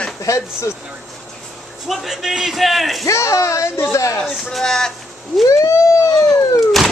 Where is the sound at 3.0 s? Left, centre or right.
Left.